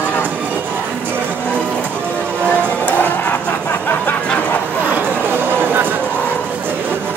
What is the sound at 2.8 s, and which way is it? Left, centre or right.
Music, left.